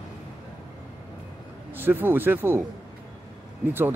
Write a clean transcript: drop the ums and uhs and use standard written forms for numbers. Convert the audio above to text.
师傅，师傅，你走。